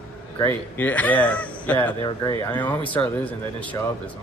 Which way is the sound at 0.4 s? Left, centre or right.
Centre.